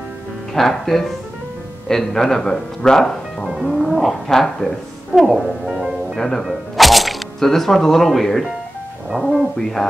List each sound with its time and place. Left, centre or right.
0.6 s speech: centre
6.1 s speech: centre
6.4 s speech: centre
9.1 s speech: right
9.6 s speech: centre